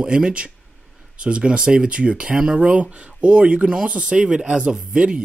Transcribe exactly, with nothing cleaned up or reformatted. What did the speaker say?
Image. So it's gonna save it to your camera roll, or you can also save it as a video.